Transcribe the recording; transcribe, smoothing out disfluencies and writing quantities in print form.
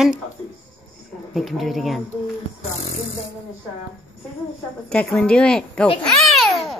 Make him do it again. Declan, do it. Go.